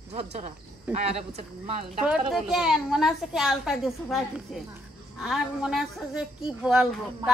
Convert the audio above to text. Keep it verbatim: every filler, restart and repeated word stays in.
ঝরঝরা। আর বলছে মা ডাক্তার বলে কেন মনে হচ্ছে কি আলতা দিয়েছে বাকিতে, আর মনে হচ্ছে যে কি বলবো।